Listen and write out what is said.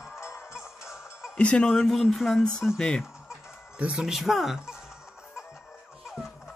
Ist ja noch irgendwo so eine Pflanze? Nee. Das ist doch nicht wahr.